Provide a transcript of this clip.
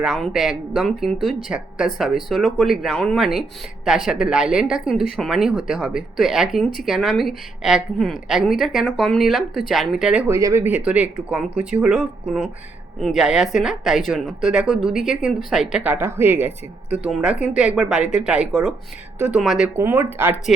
গ্রাউন্ডটা একদম কিন্তু ঝাক্কাস হবে। 16 কলি গ্রাউন্ড মানে তার সাথে লাইলেনটা কিন্তু সমানই হতে হবে। তো 1 ইঞ্চি কেন আমি 1 মিটার কেন কম নিলাম? তো 4 মিটারে হয়ে যাবে, ভেতরে একটু কম কুচি হলেও কোনো যায় আসে না, তাই জন্য। তো দেখো দুদিকের কিন্তু সাইডটা কাটা হয়ে গেছে। তো তোমরাও কিন্তু একবার বাড়িতে ট্রাই করো। তো তোমাদের কোমর আর।